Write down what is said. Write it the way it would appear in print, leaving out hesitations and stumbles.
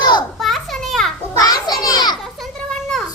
ಉಪಾಸನೆಯ ಸ್ವಾತಂತ್ರ್ಯವನ್ನು.